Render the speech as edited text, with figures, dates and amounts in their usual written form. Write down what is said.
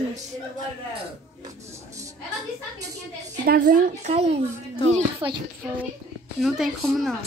Tá vendo? Caindo. Vira de forte, por favor. Não tem como não.